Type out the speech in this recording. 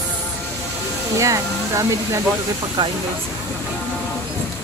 Yan, ang dami din na dito kay pagkain, guys.